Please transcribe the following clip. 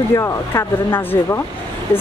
Studio Kadr na żywo.